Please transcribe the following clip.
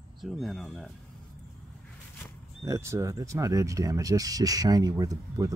Zoom in on that. That's not edge damage. That's just shiny where the